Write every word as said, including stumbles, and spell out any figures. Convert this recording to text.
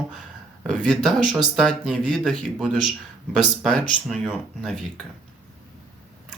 Віддаш остатній віддих і будеш безпечною навіки.